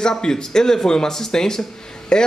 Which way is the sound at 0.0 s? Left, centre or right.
Centre.